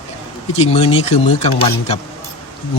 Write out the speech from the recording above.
ที่จริงมื้อนี้คือมื้อกลางวันกับ